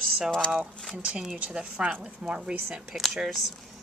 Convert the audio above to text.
So I'll continue to the front with more recent pictures.